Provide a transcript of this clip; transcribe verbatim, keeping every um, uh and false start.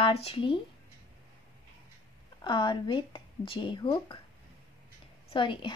Largely R with J hook, sorry.